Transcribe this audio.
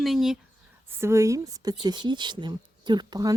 Своїм специфічним тюльпаном.